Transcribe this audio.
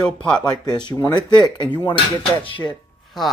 Pot like this. You want it thick and you want to get that shit hot.